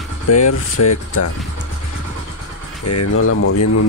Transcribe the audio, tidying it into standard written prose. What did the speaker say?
perfecta. No la moví en un